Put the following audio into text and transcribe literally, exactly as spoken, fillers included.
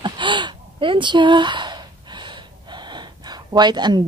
Ayan siya. White and